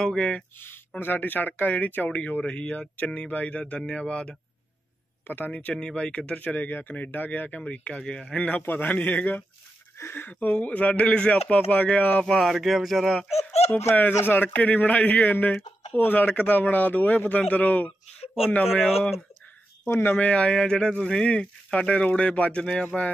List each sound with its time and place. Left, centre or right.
0.0 s speech: centre
0.6 s speech: left; by 4.4 s centre
5.2 s speech: left
5.5 s speech: left
7.6 s speech: centre
9.9 s speech: left
10.5 s speech: left
12.3 s speech: centre
13.7 s speech: left
14.0 s speech: left
18.8 s speech: centre
19.9 s speech: left
20.2 s speech: left